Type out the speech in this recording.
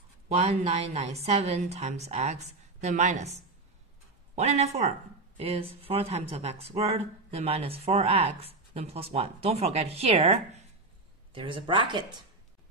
1997 times x, then minus 1994 is 4 times of x squared, then minus 4x, then plus 1. Don't forget here, there is a bracket.